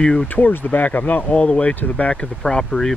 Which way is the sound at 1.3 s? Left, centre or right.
Left.